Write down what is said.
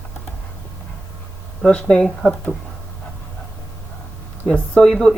ಪ್ರಶ್ನೆ 10. S, so ಇದು.